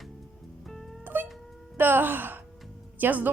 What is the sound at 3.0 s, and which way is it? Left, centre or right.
Speech, right.